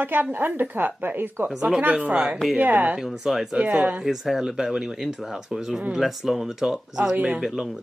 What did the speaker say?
Like he had an undercut, but he's got like an There's a lot going on afro. up here, but nothing on the sides. I thought his hair looked better when he went into the house, but it was less long on the top. It was maybe a bit long on the